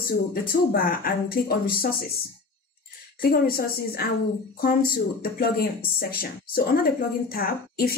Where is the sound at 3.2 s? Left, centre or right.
Left.